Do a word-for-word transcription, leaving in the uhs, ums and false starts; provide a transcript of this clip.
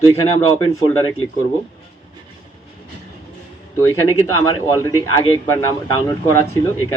তো এখানে আমরা ওপেন ফোল্ডারে ক্লিক করব। তো এখানে কিন্তু আমার অলরেডি আগে একবার নাম ডাউনলোড করা ছিল, এই।